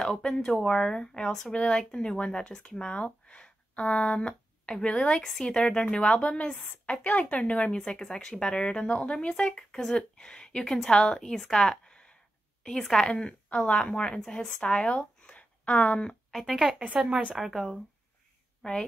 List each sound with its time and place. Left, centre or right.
0.0 s speech: centre
5.2 s speech: centre; by 7.7 s left
7.7 s a woman's voice: centre
16.3 s a woman's voice: centre
16.7 s speech: right
17.4 s a woman's voice: centre
18.6 s a woman's voice: centre